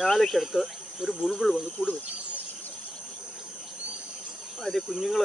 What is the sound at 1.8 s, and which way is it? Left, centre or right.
Speech, left.